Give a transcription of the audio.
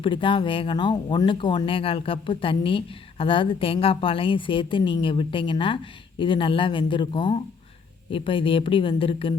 இப்படி தான் வேகணும். 1க்கு 1.25 கப்பு தண்ணி, அதாவது தேங்காய் பாலையும் சேர்த்து நீங்கள் விட்டிங்கன்னா இது நல்லா வெந்திருக்கும். இப்போ இது எப்படி வெந்திருக்குன்னு.